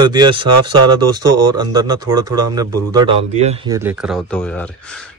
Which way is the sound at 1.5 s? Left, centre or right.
Centre.